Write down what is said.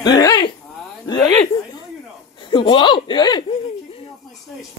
I know you know. Whoa! Kick me off my station.